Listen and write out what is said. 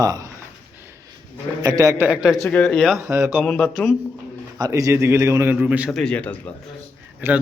একটা একটা একটা হচ্ছে গিয়ে কমন বাথরুম, আর এই যে এদিকে মনে করেন রুমের সাথে এই যে অ্যাটাচ বাথ, এটা।